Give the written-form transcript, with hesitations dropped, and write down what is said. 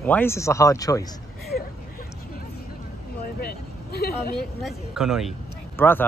Why is this a hard choice? Boyfriend. Konori. Brother.